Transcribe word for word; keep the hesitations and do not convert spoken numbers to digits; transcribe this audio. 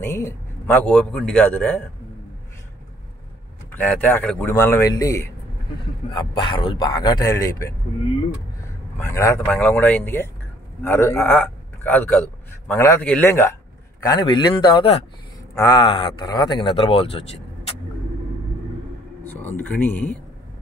మాకు ఓపిక ఉండి కాదురా. లేకపోతే అక్కడ గుడిమల్లం వెళ్ళి అబ్బా ఆ రోజు బాగా టైర్డ్ అయిపోయాను. మంగళారతి మంగళం కూడా అయిందిగా ఆ రోజు. కాదు కాదు మంగళారతికి వెళ్ళాంగా, కానీ వెళ్ళిన తర్వాత ఆ తర్వాత ఇంక నిద్రపోవాల్సి వచ్చింది. సో అందుకని.